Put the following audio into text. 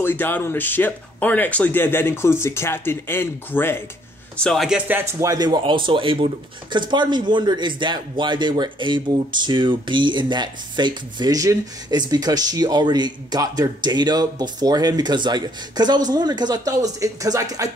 Died on the ship aren't actually dead. That includes the captain and Greg. So I guess that's why they were also able to, because part of me wondered, is that why they were able to be in that fake vision? Is because she already got their data beforehand? Because I was wondering, because I thought it was, because I